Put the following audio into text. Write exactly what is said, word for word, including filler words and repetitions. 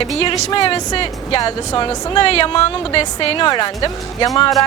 Bir yarışma hevesi geldi sonrasında ve Yamaha'nın bu desteğini öğrendim. Yamaha.